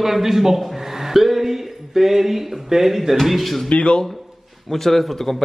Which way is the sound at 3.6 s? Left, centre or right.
Left.